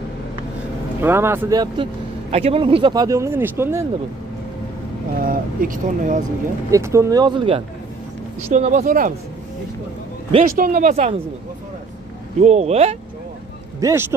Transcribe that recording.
Ramasi deyapti. Aka, buni грузоподъемнigi necha tonna endi bu? 2 tonna yozilgan. 2 tonna yozilgan. 3 tonna bosaveramiz. 5 tonna bosamizmi? Yo'q, 5.